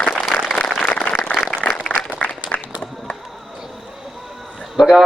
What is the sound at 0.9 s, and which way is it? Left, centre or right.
Applause, left.